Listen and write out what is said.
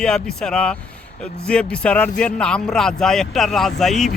বিচারা, যে বিচারার যে নাম রাজা, একটা রাজাই।